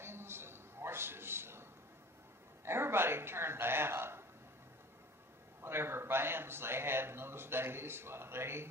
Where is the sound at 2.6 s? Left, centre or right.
Right.